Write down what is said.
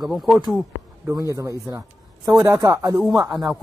Gaban kotu domin ya zama izina. Saboda haka al'umma ana.